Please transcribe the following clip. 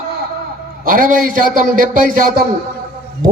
60%, 70%